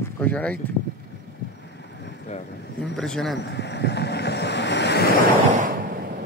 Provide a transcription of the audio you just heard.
Collareite. Claro. Impresionante.